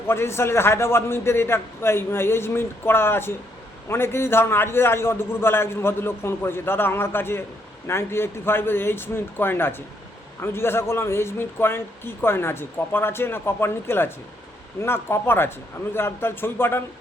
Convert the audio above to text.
85 সালের হায়দ্রাবাদ মিন্টের এটা H mint করা আছে। অনেকেরই ধারণা, আজকে দুপুরবেলা একজন ভদ্রলোক ফোন করেছে, দাদা আমার কাছে 1985-এর H mint coin আছে। আমি জিজ্ঞাসা করলাম H mint coin কী কয়েন আছে, কপার আছে না কপার নিকেল আছে? না কপার আছে। আমি তাহলে ছবি পাঠান।